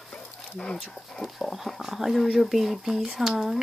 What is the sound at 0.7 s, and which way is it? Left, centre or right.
Speech, centre.